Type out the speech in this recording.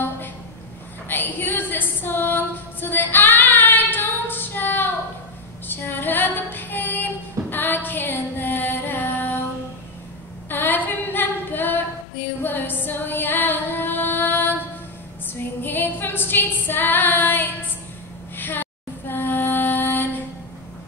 I use this song so that I don't shout, shout out the pain I can't let out. I remember we were so young, swinging from street signs, having fun.